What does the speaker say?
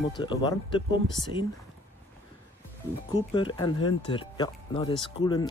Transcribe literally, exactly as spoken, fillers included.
Moet een warmtepomp zijn. Cooper en Hunter. Ja, dat is koelen.